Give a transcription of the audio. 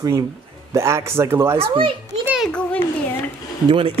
Cream. The axe is like a little ice cream. I want to eat it. Go in there. You want to